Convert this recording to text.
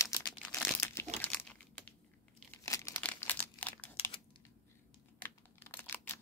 (no speech)